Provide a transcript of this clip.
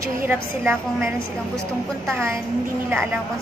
Hirap sila kung meron silang gustong puntahan, hindi nila alam kung